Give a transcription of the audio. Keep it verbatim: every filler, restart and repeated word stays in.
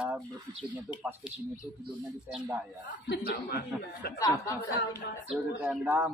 Berpikirnya tuh pas kesini tuh tidurnya di tenda ya. Tidur di tenda.